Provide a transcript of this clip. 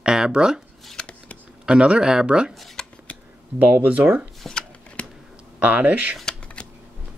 Abra, another Abra, Bulbasaur, Oddish,